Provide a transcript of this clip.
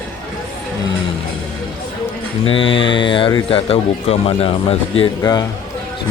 Ini hari tak tahu buka mana, masjid kah?